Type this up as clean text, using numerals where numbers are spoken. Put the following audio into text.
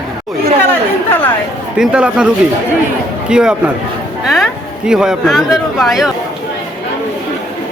তিনতলায়। তিনতলা আপনার রুগী? কি হয় আপনার? হ্যাঁ। কি হয় আপনার রুগী? আমাদের ভাইও।